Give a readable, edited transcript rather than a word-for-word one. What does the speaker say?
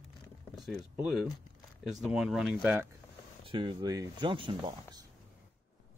You see it's blue, is the one running back to the junction box.